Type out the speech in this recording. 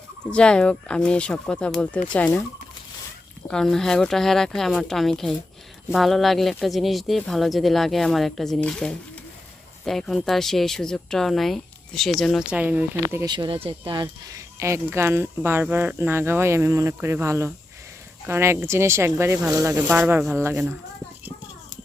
যাই হোক, আমি সব কথা বলতেও চাই না, কারণ হ্যাগোটা হ্যারা খায়, আমারটা আমি খাই। ভালো লাগলে একটা জিনিস দিই, ভালো যদি লাগে আমার একটা জিনিস দেয়। তো এখন তার সেই সুযোগটাও নাই, তো সেজন্য চাই আমি ওইখান থেকে সরে যাই। তার এক গান বারবার না গাওয়াই আমি মনে করি ভালো, কারণ এক জিনিস একবারই ভালো লাগে, বারবার ভালো লাগে না।